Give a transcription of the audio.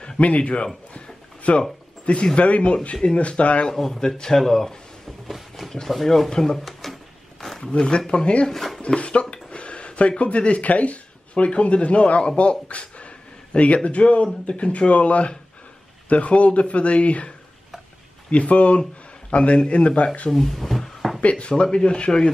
Mini drone. So this is very much in the style of the Tello. Just let me open the zip on here. It's stuck. So it comes in this case. So it comes in, there's no outer box. And you get the drone, the controller, the holder for your phone, and then in the back some bits. So let me just show you.